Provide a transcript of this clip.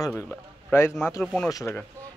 হবে এগুলো। প্রাইস মাত্র 1500 টাকা।